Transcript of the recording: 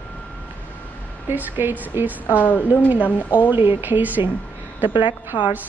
This gate is aluminum alloy casing. The black parts